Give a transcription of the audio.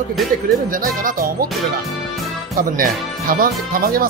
く出てくれるんじゃないかなとは思ってるが、多分ね、たまげま。